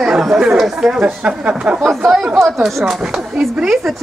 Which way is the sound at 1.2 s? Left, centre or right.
Right.